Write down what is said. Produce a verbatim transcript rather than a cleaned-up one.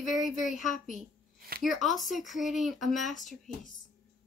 Very, very happy. You're also creating a masterpiece.